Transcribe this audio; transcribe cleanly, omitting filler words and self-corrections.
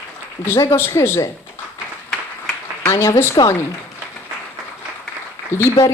Grzegorz Chyży, Ania Wyszkoni, Liber.